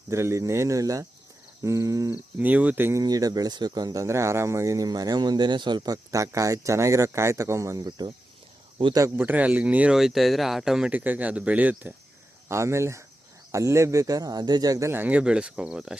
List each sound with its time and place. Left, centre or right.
0.1 s speech: right
2.4 s speech: centre
3.0 s speech: right
4.0 s speech: right
7.9 s speech: right
9.0 s speech: right
9.9 s speech: centre
10.9 s speech: right
12.5 s speech: right
14.9 s speech: centre